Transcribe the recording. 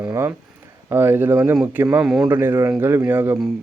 இதில் வந்து முக்கியமாக மூன்று நிறுவனங்கள் விநியோகம்.